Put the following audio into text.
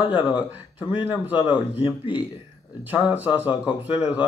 ကြတော့ ထမင်းလည်းမစားတော့ ရင်ပြည့်တယ်။ အခြားစားစား ခေါက်ဆွဲလည်းစား။